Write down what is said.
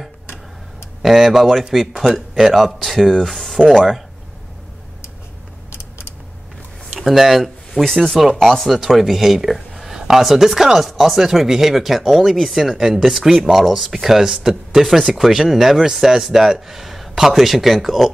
But what if we put it up to 4? And then we see this little oscillatory behavior. So this kind of oscillatory behavior can only be seen in discrete models because the difference equation never says that population can